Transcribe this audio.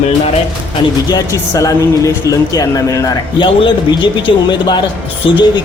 मिळणार आहे आणि विजयाची सलामी निलेश लंके यांना मिळणार आहे. या उलट बीजेपीचे उमेदवार सुजय.